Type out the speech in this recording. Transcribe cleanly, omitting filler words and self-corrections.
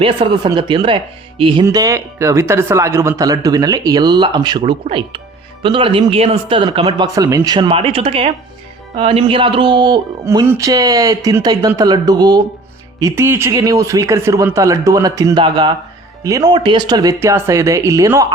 ಬೇಸರದ ಸಂಗತಿ ಅಂದರೆ ಈ ಹಿಂದೆ ವಿತರಿಸಲಾಗಿರುವಂಥ ಲಡ್ಡುವಿನಲ್ಲಿ ಈ ಎಲ್ಲ ಅಂಶಗಳು ಕೂಡ ಇತ್ತು. ಬಂಧುಗಳು, ನಿಮ್ಗೆ ಏನು ಅನಿಸುತ್ತೆ ಅದನ್ನು ಕಮೆಂಟ್ ಬಾಕ್ಸಲ್ಲಿ ಮೆನ್ಷನ್ ಮಾಡಿ. ಜೊತೆಗೆ ನಿಮ್ಗೇನಾದರೂ ಮುಂಚೆ ತಿಂತ ಇದ್ದಂಥ ಲಡ್ಡುಗೂ ಇತ್ತೀಚೆಗೆ ನೀವು ಸ್ವೀಕರಿಸಿರುವಂಥ ಲಡ್ಡುವನ್ನು ತಿಂದಾಗ ಇಲ್ಲೇನೋ ಟೇಸ್ಟಲ್ಲಿ ವ್ಯತ್ಯಾಸ ಇದೆ, ಇಲ್ಲೇನೋ.